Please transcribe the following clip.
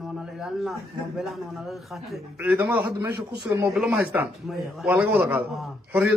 Waana la ilaalinaa, moobeelahana waana laga qaatay. Ciidamada hadda meesha ku sugan moobilo ma haystaan? Maya. Waa laga wada qaaday. Xorriyad.